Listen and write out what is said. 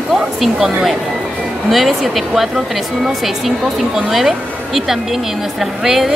59 974 316559 y también en nuestras redes.